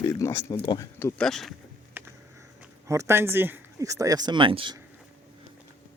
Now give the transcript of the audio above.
Відносно довгі. Тут теж гортензії, їх стає все менше.